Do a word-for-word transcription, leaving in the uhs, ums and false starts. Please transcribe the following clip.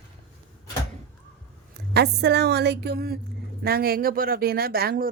அஸ்ஸலாமு அலைக்கும். நாங்கள் எங்கே போகிறோம் அப்படின்னா பெங்களூர்.